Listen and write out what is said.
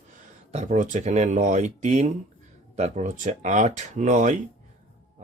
তারপর হচ্ছে এখানে 9 3, তারপর হচ্ছে 8 9।